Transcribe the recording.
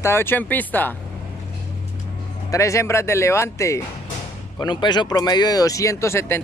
8 en pista. Tres hembras de levante con un peso promedio de 270.